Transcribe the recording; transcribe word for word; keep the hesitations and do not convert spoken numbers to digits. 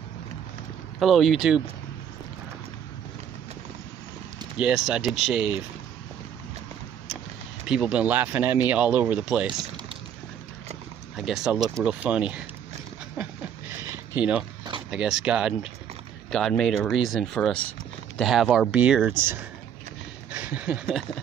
Hello, YouTube. Yes, I did shave. People been laughing at me all over the place. I guess I look real funny. You know, I guess God, God made a reason for us to have our beards.